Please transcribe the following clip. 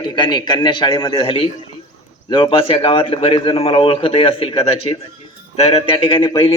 ठिकाणी कन्या शाळेमध्ये झाली. जवळपास या गावातले बरेच जण मला ओळखतही असतील कदाचित. तर त्या ठिकाणी पहिली.